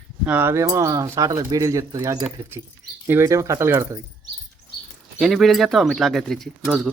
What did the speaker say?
అవేమో సాటలు బీడీలు చేస్తుంది అగ్గత్రిచ్చి, ఇవేటేమో కట్టలు కడుతుంది. ఎన్ని బీడీలు చేస్తావు ఇట్లా అగ్గత్రిచ్చి రోజుకు?